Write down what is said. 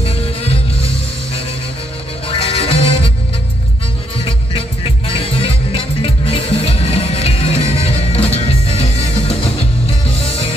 (no speech)